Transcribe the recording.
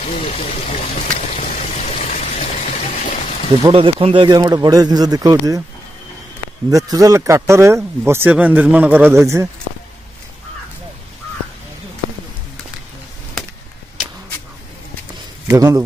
ଏପଟେ ଦେଖନ୍ତୁ ଆଜ୍ଞା, ଗୋଟେ ବଢ଼ିଆ ଜିନିଷ ଦେଖାଉଛି। ନ୍ୟାଚୁରାଲ କାଠରେ ବସିବା ପାଇଁ ନିର୍ମାଣ କରାଯାଇଛି। ଦେଖନ୍ତୁ।